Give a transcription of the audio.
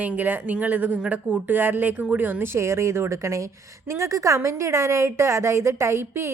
എങ്കിൽ നിങ്ങളിത് നിങ്ങളുടെ കൂട്ടുകാരിലേക്കും കൂടി ഒന്ന് ഷെയർ ചെയ്ത് കൊടുക്കണേ. നിങ്ങൾക്ക് കമൻറ്റ് ഇടാനായിട്ട്, അതായത് ടൈപ്പ്.